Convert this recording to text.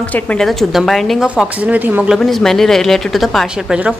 Statement ఏదో చూద్దాం. Binding of oxygen with haemoglobin is mainly related to the partial pressure of